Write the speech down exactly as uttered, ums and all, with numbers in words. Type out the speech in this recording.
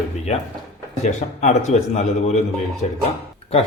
വേവിപ്പിക്കാം. ശേഷം അടച്ചു വെച്ച് നല്ലതുപോലെ ഒന്ന് വേവിച്ചെടുക്കാം.